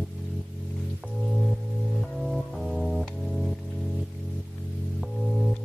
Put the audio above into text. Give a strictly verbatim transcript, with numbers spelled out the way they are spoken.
(no speech)